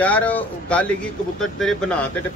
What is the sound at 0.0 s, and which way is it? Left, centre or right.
A man's voice, centre.